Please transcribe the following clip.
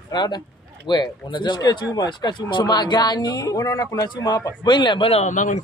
Rada. We, unajua Shike chuma, shika chuma. Chuma gani? Unaona kuna chuma hapa? Wewe mbona mamangu.